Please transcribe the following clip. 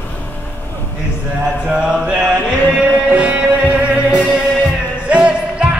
Is that all that is? Is that